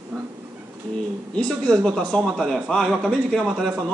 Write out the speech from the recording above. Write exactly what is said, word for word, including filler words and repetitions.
Né? E, e se eu quisesse botar só uma tarefa? Ah, eu acabei de criar uma tarefa nova.